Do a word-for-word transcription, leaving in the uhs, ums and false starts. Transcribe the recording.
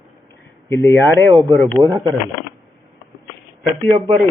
ಇಲ್ಲಿ ಯಾರೇ ಒಬ್ಬರು ಬೋಧಕರಲ್ಲ. ಪ್ರತಿಯೊಬ್ಬರು.